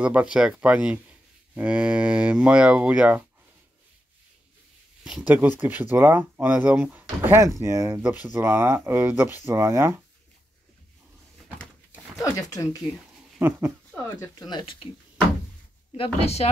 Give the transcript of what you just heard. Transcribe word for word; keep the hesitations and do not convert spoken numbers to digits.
Zobaczcie, jak pani yy, moja wuja te kuski przytula. One są chętnie do przytulana, yy, do przytulania. Co dziewczynki? Co dziewczyneczki? Gabrysia.